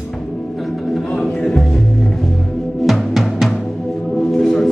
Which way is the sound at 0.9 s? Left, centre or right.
Centre.